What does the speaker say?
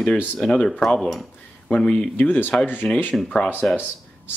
There's another problem. When we do this hydrogenation process,